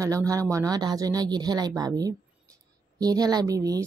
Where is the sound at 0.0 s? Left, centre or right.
Centre.